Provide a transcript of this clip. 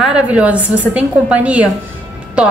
Maravilhosa. Se você tem companhia, top.